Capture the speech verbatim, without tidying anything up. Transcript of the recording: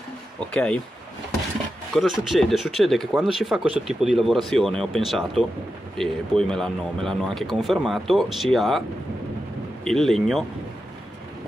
Ok? Cosa succede? Succede che quando si fa questo tipo di lavorazione, ho pensato, e poi me l'hanno, me l'hanno anche confermato, si ha il legno.